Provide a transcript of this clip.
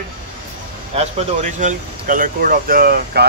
As per the original color code of the car.